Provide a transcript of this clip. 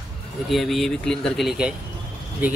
देखिए, अभी ये भी क्लीन करके लेके आए। देखिए।